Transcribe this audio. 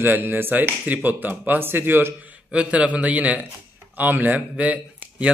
Özelliğine sahip tripod'dan bahsediyor. Ön tarafında yine amblem ve